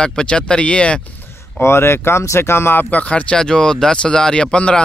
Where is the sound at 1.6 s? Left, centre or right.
Left.